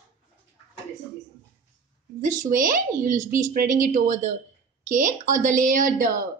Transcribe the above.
This way, you'll be spreading it over the cake or the layered